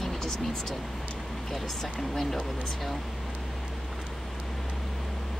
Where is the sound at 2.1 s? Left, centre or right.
Centre.